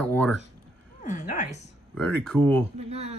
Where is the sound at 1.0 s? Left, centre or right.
Left.